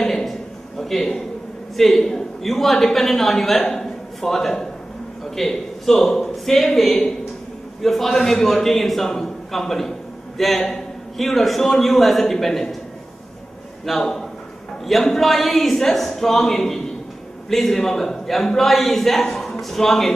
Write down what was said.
Okay. See, you are dependent on your father. Okay. So, same way, your father may be working in some company. There, he would have shown you as a dependent. Now, employee is a strong entity. Please remember, employee is a strong entity.